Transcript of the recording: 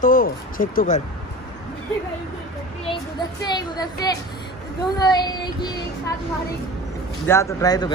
तो चेक तो कर। एक उधर से एक उधर से, दोनों एक ही एक साथ मारे। जा तो ट्राई तो कर।